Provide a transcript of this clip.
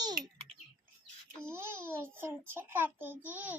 Ih, cingcik kate ji.